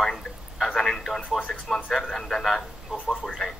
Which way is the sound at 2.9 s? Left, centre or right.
Centre.